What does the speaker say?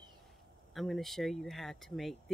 I'm going to show you how to make